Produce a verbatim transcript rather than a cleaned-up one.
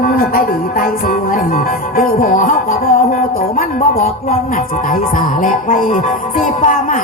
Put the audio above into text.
ไตดีไตสัวนี่เด้อพ่อเฮาก็บ่ฮู้โตมันบ่บอกล่วงหน้าสิไตสาและไว้สิปามา